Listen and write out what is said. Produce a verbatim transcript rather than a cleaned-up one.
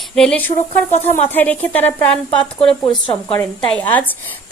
রেলের সুরক্ষার কথা মাথায় রেখে তারা প্রাণপাত করে পরিশ্রম করেন। তাই আজ।